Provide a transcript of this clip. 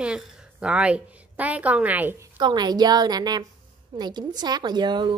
Rồi tới con này dơ nè anh em, này chính xác là dơ luôn.